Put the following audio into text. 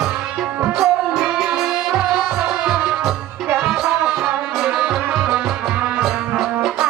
করলি।